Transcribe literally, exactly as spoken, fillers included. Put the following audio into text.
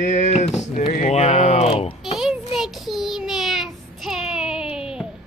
Is there you Wow. Is the Keymaster.